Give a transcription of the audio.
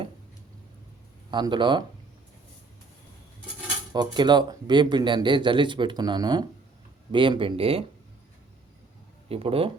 అందులో 1 కిలో బియ్యం పిండి అండి, జల్లించి పెట్టుకున్నాను బియ్యం పిండి. ఇప్పుడు.